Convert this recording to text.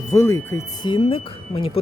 Великий цінник. Мені